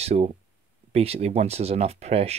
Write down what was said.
So basically once there's enough pressure.